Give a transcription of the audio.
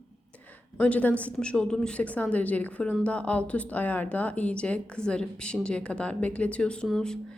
Önceden ısıtmış olduğum 180 derecelik fırında alt üst ayarda iyice kızarıp pişinceye kadar bekletiyorsunuz.